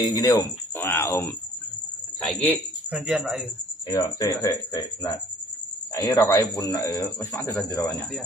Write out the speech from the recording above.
Gini, Om. Wah, Om. Saiki Gantian, Pak Ayu. Iya, sik, sik, sik, bentar. Saiki rokoknya pun wis mati tadi rokoknya. Iya.